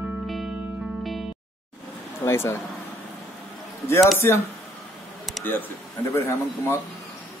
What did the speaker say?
అలాగే sir. JRCM. എൻ്റെ പേര് ഹേമന്ത് കുമാർ.